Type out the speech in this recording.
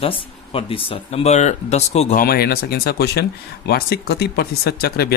10%। Number 10 को घमा हेर्न सकिन्छ क्वेसन, वार्षिक कति प्रतिशत चक्र।